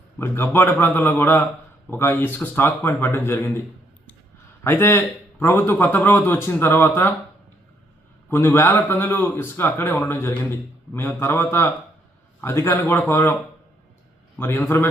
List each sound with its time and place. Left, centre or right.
0.2 s speech: left
4.6 s speech: left
8.3 s speech: left
14.3 s speech: left